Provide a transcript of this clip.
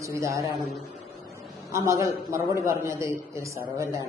ഇതാരാണെന്ന്. ആ മകൾ മറുപടി പറഞ്ഞത് ഒരു സർവന്റാണ്.